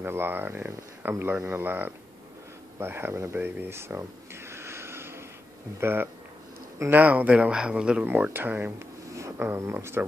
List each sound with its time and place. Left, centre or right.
0.0 s speech: right
3.3 s a sound: right
5.8 s speech: right
6.9 s speech: right
8.0 s speech: right
9.6 s speech: right